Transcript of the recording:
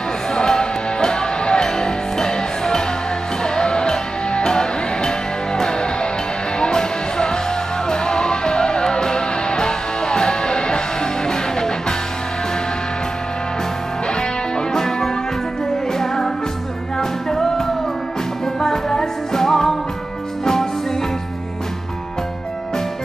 The sun from rain, setting sun, sun out here. But when it's all over, I'll come back for another year. I look for work today, I'm spilling out the door. I put my glasses on so no one sees me.